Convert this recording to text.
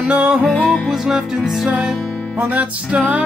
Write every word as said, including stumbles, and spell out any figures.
No hope was left in sight on that star.